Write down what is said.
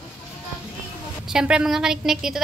Siyempre mga kaniknik, dito.